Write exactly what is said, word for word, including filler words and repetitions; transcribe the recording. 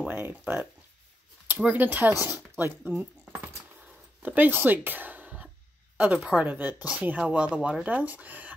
But we're gonna test like the basic other part of it to see how well the water does.